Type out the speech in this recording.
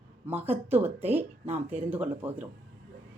மகத்துவத்தை நாம் தெரிந்து கொள்ளப் போகிறோம்.